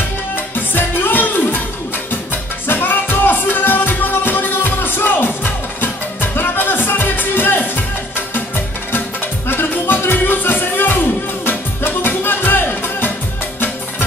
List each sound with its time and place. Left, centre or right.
0.7 s music: left
2.7 s music: left
9.5 s music: left